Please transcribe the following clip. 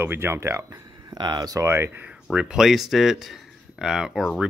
Jumped out. So I replaced it, or